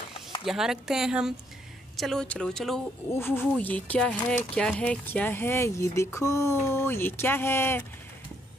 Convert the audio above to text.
यहाँ रखते हैं हम। चलो चलो चलो। ओहो, ये क्या है, क्या है, क्या है? ये देखो, ये क्या है?